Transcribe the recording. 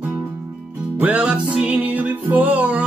Well, I've seen you before.